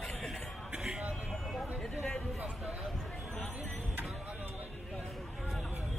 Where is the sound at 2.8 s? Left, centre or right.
Centre.